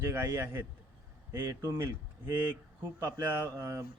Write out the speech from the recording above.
जे गायी आहेत, हे A2 milk हे खूप आपल्या.